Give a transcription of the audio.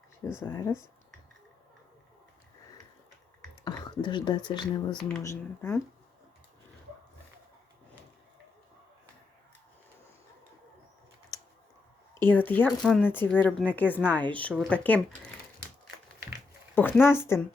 Що зараз? Ах, дождаться ж невозможно, так? І от як вони, ці виробники, знають, що таким пухнастим.